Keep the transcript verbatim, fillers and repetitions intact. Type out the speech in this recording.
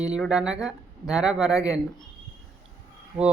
ఇల్లుడనగ ధరబరగెను.